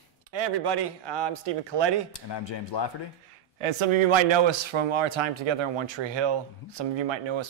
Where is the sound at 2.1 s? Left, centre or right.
Left.